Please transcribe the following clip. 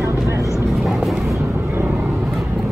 Southwest.